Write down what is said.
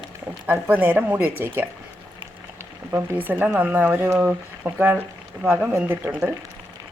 അല്പനേരം മൂടി വെച്ചേക്കാം. അപ്പം പീസെല്ലാം നന്നായി ഒരു മുക്കാൽ ഭാഗം വെന്തിട്ടുണ്ട്.